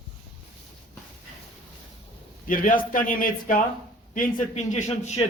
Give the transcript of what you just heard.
Pierwiastka niemiecka 557.